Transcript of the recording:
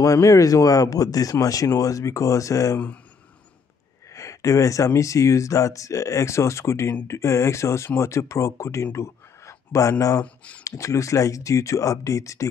My main reason why I bought this machine was because there were some ECUs that Exos couldn't do, Exos Multiprog couldn't do, but now it looks like due to update they